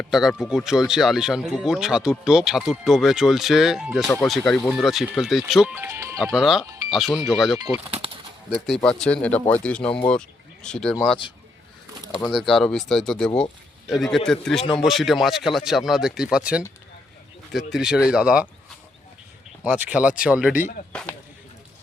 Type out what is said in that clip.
টাকার পুকুর চলছে, আলিশান পুকুর, ছাতুর টোপ, ছাতুর টোপে চলছে। যে সকল শিকারী বন্ধুরা ছিপ ফেলতে ইচ্ছুক আপনারা আসুন, যোগাযোগ করুন। দেখতেই পাচ্ছেন এটা 35 নম্বর সিটের মাছ, আপনাদেরকে আরও বিস্তারিত দেব। এদিকে 33 নম্বর সিটে মাছ খেলাচ্ছে, আপনারা দেখতেই পাচ্ছেন 33-এর এই দাদা মাছ খেলাচ্ছে অলরেডি।